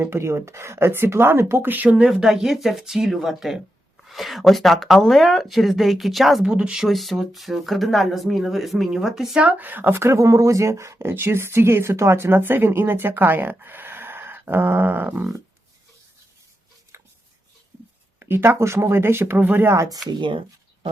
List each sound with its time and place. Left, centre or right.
0.0 s speech: right
2.0 s speech: centre
6.8 s speech: centre
9.4 s speech: right
16.9 s chopping: right
18.2 s speech: right
20.1 s speech: right